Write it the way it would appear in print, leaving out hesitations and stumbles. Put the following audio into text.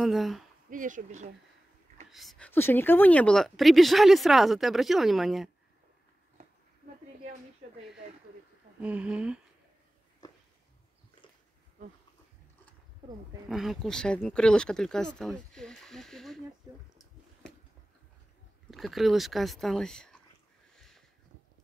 Ну да. Видишь, убежал. Слушай, никого не было. Прибежали сразу. Ты обратила внимание? Смотри, Леон еще доедает курицу. Угу. Хрумкает. Ага, кушает. Ну, крылышко только осталось. Все, на сегодня все. Только крылышко осталось.